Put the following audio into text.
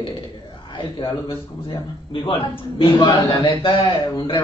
Ay, el que da los besos, ¿cómo se llama? Big One. Big One, la neta, un